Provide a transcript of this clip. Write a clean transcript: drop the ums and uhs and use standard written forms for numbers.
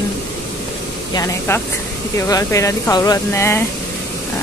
යන එකක්. ඉතින් ඔයගොල්ලන්ට පේනවා ඇති කවුරුවත් නෑ.